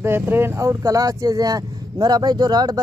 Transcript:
बेहतरीन out class चीज़ें हैं मेरा भाई। जो रेड।